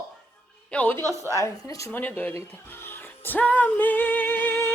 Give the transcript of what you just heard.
야, 어디 갔어? 아이, 그냥 주머니에 넣어야 되겠다. Tell me.